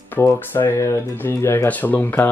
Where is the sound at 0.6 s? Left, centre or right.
Left.